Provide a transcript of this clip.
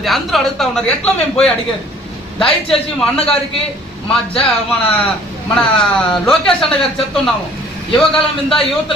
అందరూ అడుగుతా ఉన్నారు, ఎట్లా మేము పోయి అడిగేది? దయచేసి మా అన్నగారికి, మన లోకేష్ అన్నగారికి చెప్తున్నాము, యువగళం మీద యువత.